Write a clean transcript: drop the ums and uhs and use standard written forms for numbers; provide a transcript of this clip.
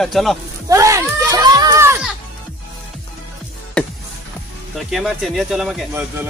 চলো। তোর কে মারছে? নিয়ে চল আমাকে।